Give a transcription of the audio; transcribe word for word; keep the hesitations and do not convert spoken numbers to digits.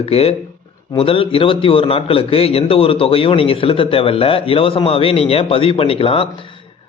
முதல் இருபத்தி ஒரு நாட்களுக்கு எந்த ஒரு தொகையும் நீங்கள் செலுத்த தேவையில்லை. இலவசமாகவே நீங்கள் பதிவு பண்ணிக்கலாம்.